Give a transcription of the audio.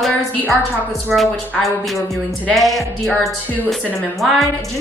DR Chocolate Swirl, which I will be reviewing today, DR2 Cinnamon Wine,